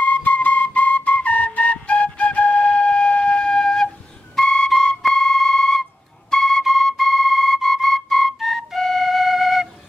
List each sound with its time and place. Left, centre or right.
0.0 s flute: left; by 9.7 s centre